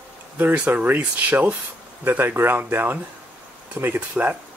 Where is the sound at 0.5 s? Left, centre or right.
Right.